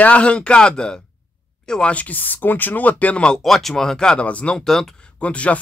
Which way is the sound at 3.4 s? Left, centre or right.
Centre.